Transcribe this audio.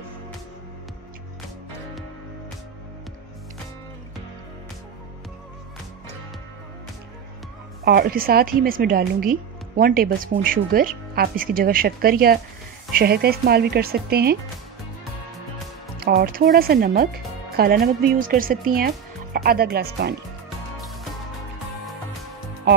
और उसके साथ ही मैं इसमें डालूँगी 1 टेबलस्पून शुगर। आप इसकी जगह शक्कर या शहद का इस्तेमाल भी कर सकते हैं। और थोड़ा सा नमक, काला नमक भी यूज़ कर सकती हैं आप, और आधा ग्लास पानी।